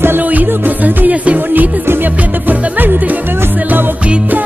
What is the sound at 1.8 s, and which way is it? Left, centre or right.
Music, right.